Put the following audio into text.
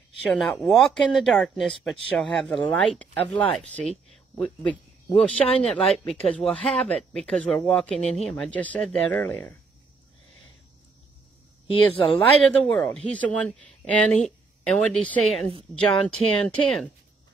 Shall not walk in the darkness, but shall have the light of life. See, we'll shine that light because we'll have it, because we're walking in him. I just said that earlier. He is the light of the world. He's the one, and what did he say in John 10:10?